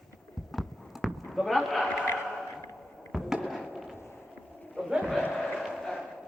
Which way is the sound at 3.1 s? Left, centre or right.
Centre.